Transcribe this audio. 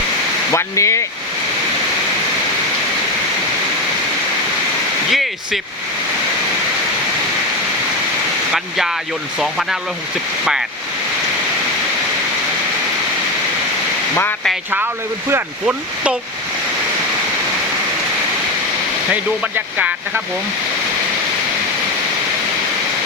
วันนี้ 20 กันยายน 2568 มาแต่เช้าเลยเพื่อนๆฝนตก ให้ดูบรรยากาศนะครับผม